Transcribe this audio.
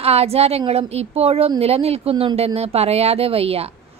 ആചാരങ്ങളും ഇപ്പോഴും നിലനിൽക്കുന്നുണ്ടെന്ന് പറയാതെ വയ്യ.